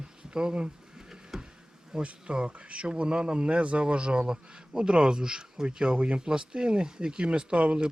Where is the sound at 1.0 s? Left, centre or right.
Centre.